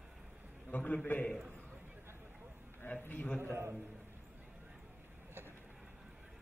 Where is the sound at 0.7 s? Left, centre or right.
Left.